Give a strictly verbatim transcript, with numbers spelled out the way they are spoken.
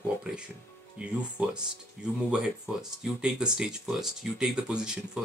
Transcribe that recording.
Cooperation. You first. You move ahead first. You take the stage first. You take the position first.